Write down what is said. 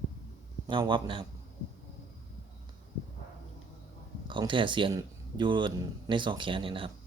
เงาวับนะครับ ของแท้เซียนอยู่ในซอกแขนนี่นะครับ